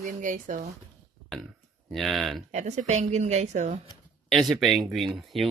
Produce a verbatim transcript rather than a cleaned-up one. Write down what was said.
Penguin guys, oh. Yan. Ito si Penguin guys, oh. Yan si Penguin. Yung